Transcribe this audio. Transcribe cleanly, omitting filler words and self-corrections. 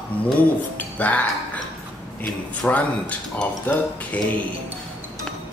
Moved back in front of the cave.